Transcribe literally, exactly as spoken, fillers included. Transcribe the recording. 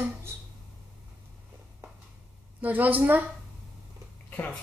No drones in there? Can't.